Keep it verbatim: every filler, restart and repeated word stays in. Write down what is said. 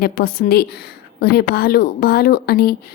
నొప్పి వస్తుంది. ఒరే బాలు బాలు అని.